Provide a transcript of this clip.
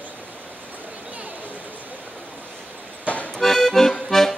(no speech)